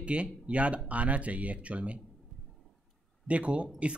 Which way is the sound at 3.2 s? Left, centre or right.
Right.